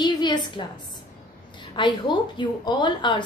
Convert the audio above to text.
Previous class. I hope you all are